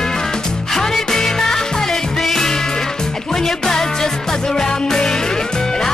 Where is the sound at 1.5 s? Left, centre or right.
Left.